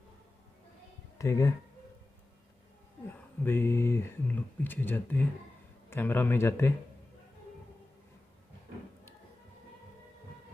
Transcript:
ठीक है, अभी हम लोग पीछे जाते हैं, कैमरा में जाते हैं।